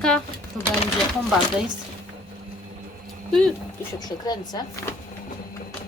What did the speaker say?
To będzie Home Bargains. Tu się przekręcę.